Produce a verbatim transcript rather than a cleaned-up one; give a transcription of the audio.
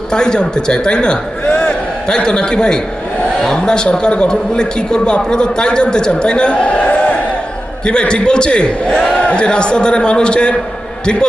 তাই জানতে চায়, তাই না? তাই তো নাকি ভাই? আমরা সরকার গঠন করলে কি করবো আপনারা তো তাই জানতে চান, তাই না? কি ভাই, ঠিক বলছি? এই যে রাস্তার ধারে মানুষ যে, ঠিক।